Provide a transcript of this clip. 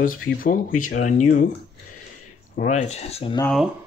Those people which are new, right? So now